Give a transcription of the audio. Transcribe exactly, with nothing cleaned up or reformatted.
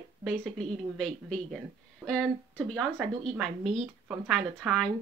Basically eating ve- vegan. And to be honest, I do eat my meat from time to time.